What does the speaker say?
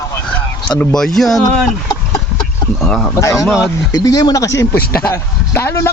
Ano ba yan? Nakakatamad. Ibigay mo na kasi yung pusta. Talo na.